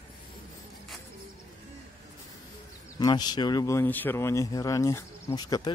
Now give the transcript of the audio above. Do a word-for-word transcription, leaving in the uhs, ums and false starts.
Наші улюблені червоні герані мушкатель.